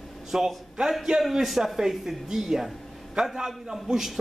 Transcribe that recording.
So ܩܕ ܓܪܘܣܐ faith ܕܝܢ، ܩܕ ܗܘܝ ܠܢ ܒܘܫ